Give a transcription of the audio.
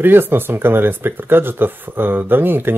Приветствую на своем канале Инспектор Гаджетов. Давненько не